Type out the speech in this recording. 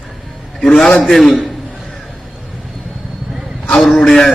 ஒரு காலத்தில் அவர்களுடைய